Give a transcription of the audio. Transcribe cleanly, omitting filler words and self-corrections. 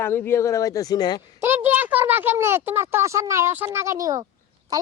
আমি বিয়ে করে পাইতেছি না। তুমি বিয়া করবা কেমনে? তোমার তো অসার নাই, অসার নাগানিও।